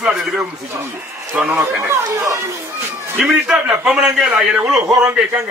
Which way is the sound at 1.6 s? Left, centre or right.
Right.